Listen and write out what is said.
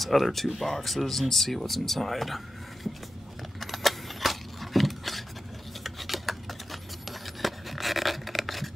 Other two boxes and see what's inside.